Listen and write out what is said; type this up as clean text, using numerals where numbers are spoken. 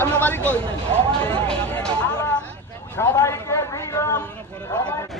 সবাইকে দিলাম।